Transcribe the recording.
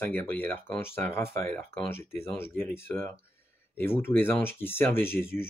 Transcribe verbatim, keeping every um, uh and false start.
Saint Gabriel Archange, Saint Raphaël Archange et tes anges guérisseurs, et vous tous les anges qui servez Jésus,